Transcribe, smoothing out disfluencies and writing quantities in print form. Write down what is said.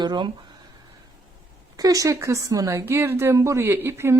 Köşe kısmına girdim. Buraya ipimi